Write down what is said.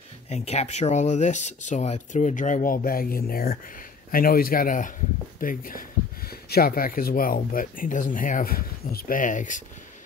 and capture all of this. So I threw a drywall bag in there. I know he's got a big shop vac as well, but he doesn't have those bags.